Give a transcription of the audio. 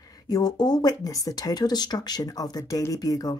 You will all witness the total destruction of the Daily Bugle.